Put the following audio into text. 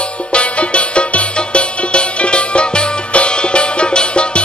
(no speech)